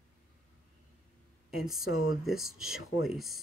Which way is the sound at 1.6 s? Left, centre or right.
Centre.